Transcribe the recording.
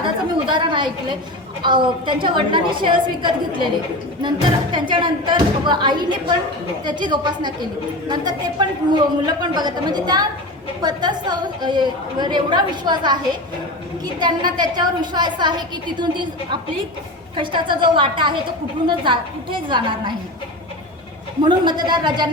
दादाचं मी उदाहरण ऐकले, त्यांच्या वडिलांनी शेअर्स विकत घेतलेले, नंतर त्यांच्यानंतर आईने पण त्याची जोपासना केली, नंतर ते पण मुलं पण बघत, म्हणजे त्या पतसंस्थेवर एवढा विश्वास आहे की त्यांना त्याच्यावर विश्वास आहे की तिथून ती आपली कष्टाचा जो वाटा आहे तो कुठेच जाणार नाही. म्हणून मतदार राजांना.